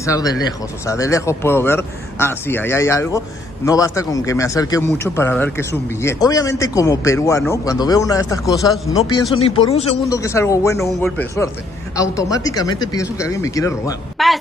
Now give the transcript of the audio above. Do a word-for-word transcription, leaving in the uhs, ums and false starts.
De lejos, o sea, de lejos puedo ver, ah, sí, ahí hay algo. No basta con que me acerque mucho para ver que es un billete. Obviamente, como peruano, cuando veo una de estas cosas, no pienso ni por un segundo que es algo bueno o un golpe de suerte. Automáticamente pienso que alguien me quiere robar.